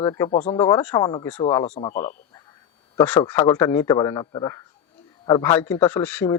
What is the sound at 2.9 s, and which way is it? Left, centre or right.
A man's voice, centre.